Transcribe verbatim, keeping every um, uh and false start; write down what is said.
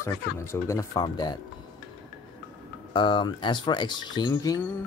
Achievement, so we're gonna farm that. Um, as for exchanging.